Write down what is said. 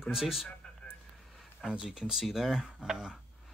Frequencies, as you can see there.